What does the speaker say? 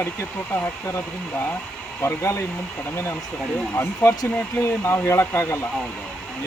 ಅಡಿಕೆ ತೋಟ ಹಾಕ್ತಾ ಇರೋದ್ರಿಂದ ಬರಗಾಲ ಇನ್ನು ಮುಂದೆ ಕಡಿಮೆನೇ ಅನಿಸ್ತದೆ. ಅನ್ಫಾರ್ಚುನೇಟ್ಲಿ ನಾವು ಹೇಳಕ್ಕಾಗಲ್ಲ. ಹೌದು.